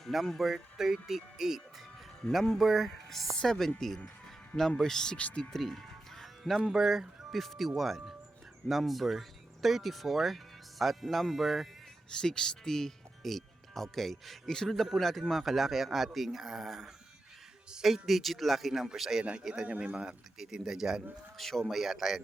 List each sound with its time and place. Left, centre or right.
0.0 s speech: centre
2.3 s speech: centre
5.1 s speech: left
5.5 s music: centre
6.7 s speech: centre
7.3 s speech: centre
12.2 s speech: centre
21.3 s speech: centre
21.7 s speech: centre